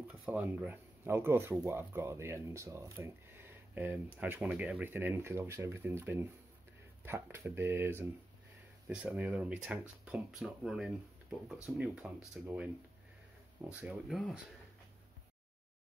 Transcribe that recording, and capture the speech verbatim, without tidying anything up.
Bucephalandra. I'll go through what I've got at the end, sort of thing. Um, I just want to get everything in because obviously everything's been packed for days and this and the other, and my tank's pump's not running, but we've got some new plants to go in. We'll see how it goes.